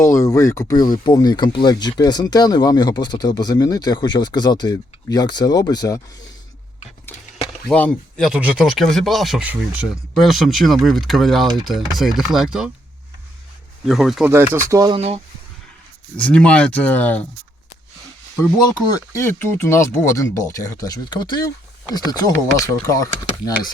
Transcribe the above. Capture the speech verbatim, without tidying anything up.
Ви купили повний комплект G P S антени, вам його просто треба замінити. Я хочу розказати, як це робиться. Вам, я тут вже трошки розібрав, щоб швидше. Першим чином ви відковиряєте цей дефлектор, його відкладаєте в сторону, знімаєте приборку, і тут у нас був один болт. Я його теж відкрутив. Після цього у вас в руках опиняється.